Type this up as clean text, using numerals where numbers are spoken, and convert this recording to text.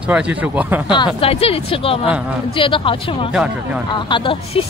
土耳其吃过。啊，在这里吃过吗？嗯嗯。你觉得好吃吗？挺好吃，挺好吃。啊，好的，谢谢。